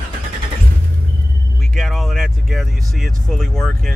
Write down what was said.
We got all of that together. You see it's fully working.